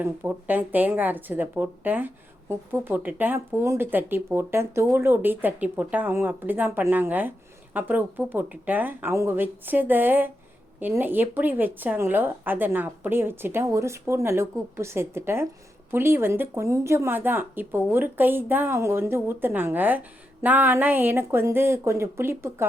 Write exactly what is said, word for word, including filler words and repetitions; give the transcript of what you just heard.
போட்டேன், தேங்காய் அரைச்சதை போட்டேன், உப்பு போட்டுட்டேன், பூண்டு தட்டி போட்டேன், தோலோடி தட்டி போட்டேன். அவங்க அப்படி தான் பண்ணாங்க. அப்புறம் உப்பு போட்டுட்டேன். அவங்க வச்சதை என்ன எப்படி வச்சாங்களோ அதை நான் அப்படியே வச்சுட்டேன். ஒரு ஸ்பூன் அளவுக்கு உப்பு சேர்த்துட்டேன். புளி வந்து கொஞ்சமாக தான், இப்போ ஒரு கை தான் அவங்க வந்து ஊற்றுனாங்க. நான் ஆனால் எனக்கு வந்து கொஞ்சம் புளிப்பு.